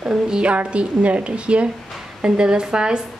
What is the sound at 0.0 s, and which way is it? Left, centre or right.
Speech, centre.